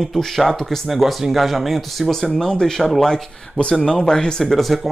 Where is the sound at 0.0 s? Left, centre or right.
Centre.